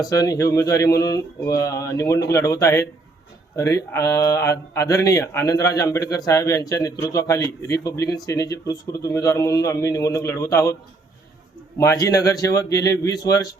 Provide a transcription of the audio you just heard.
हसन हे उमेदवारी म्हणून निवडणूक लढवत आहेत. आदरणीय आनंदराज आंबेडकर साहेब यांच्या नेतृत्वाखाली रिपब्लिकन सेनेचे पुरस्कृत उमेदवार म्हणून आम्ही निवडणूक लढवत आहोत. माजी नगरसेवक गेले 20 वर्ष.